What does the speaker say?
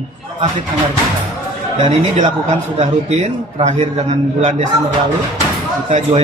atlet anyar kita. Dan ini dilakukan sudah rutin, terakhir dengan bulan Desember lalu kita join.